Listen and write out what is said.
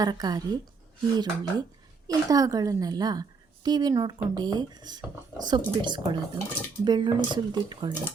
ತರಕಾರಿ, ಈರುಳ್ಳಿ ಇಂತಹಗಳನ್ನೆಲ್ಲ TV ನೋಡಿಕೊಂಡೇ ಸೊಪ್ಪು ಬಿಡಿಸ್ಕೊಳ್ಳೋದು, ಬೆಳ್ಳುಳ್ಳಿ ಸುಲಿದಿಟ್ಕೊಳ್ಳೋದು.